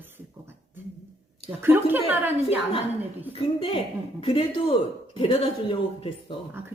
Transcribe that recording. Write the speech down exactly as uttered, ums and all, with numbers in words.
것 같아. 야, 그렇게 근데 수연아, 말하는데 안 하는 애도 있어. 근데 응, 응. 그래도 데려다 주려고 그랬어. 아,